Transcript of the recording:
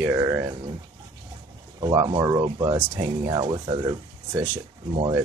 And a lot more robust, hanging out with other fish more at